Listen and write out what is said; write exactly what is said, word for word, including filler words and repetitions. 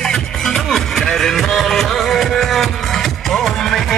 तू डरना ना।